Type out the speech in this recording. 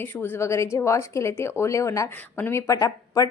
Shoes वगैरे जे wash केले ते ओले होणार, म्हणून मी पटापट.